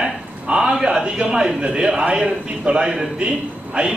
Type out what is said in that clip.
ஆக அதிகமா இருந்தது 1950.